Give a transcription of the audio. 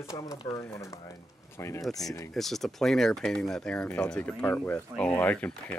I'm going to burn one of mine. Plein air painting. It's just a plein air painting that Aaron felt he could part with. Oh, I can pay.